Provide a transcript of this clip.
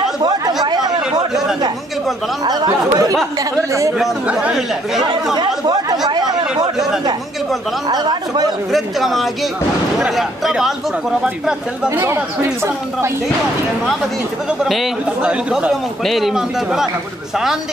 மூங்கில் போல் வளர்ந்த மூங்கில் போல் வளர்ந்த விருத்தமாகி வாழ்வு குறவற்ற செல்வத்தோட தெய்வம் மாபதி சிவசுப்பிரமணியம் சாந்தி.